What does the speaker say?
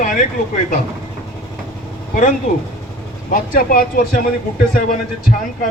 अनेक लोक येतात, परंतु मागच्या 5 वर्षामध्ये गुट्टे साहेबांनी जे छान काम.